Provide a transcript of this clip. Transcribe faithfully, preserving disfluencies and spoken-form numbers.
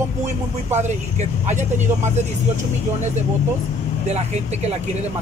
Muy, muy, muy padre y que haya tenido más de dieciocho millones de votos de la gente que la quiere demasiado.